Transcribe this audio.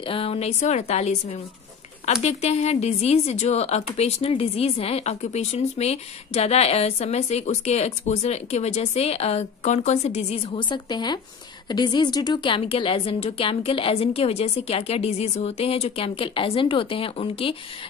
1948 में। अब देखते हैं डिजीज, जो ऑक्यूपेशनल डिजीज हैं, ऑक्यूपेशंस में ज़्यादा समय से उसके एक्सपोजर की वजह से कौन कौन से डिजीज हो सकते हैं। Disease due to chemical agent, जो केमिकल एजेंट की वजह से क्या क्या डिजीज होते हैं, जो केमिकल एजेंट होते हैं उनके।